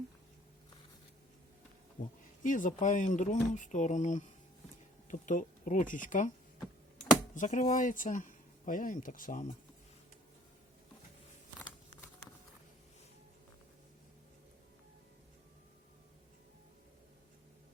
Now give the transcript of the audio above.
О, і запаюємо другу сторону. Тобто ручечка закривається, паяємо так само.